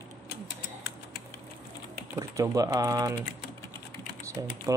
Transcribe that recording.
Percobaan sampel.